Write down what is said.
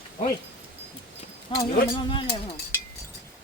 โอ้ย เอาเนี่ยมันนั่นเลยค่ะ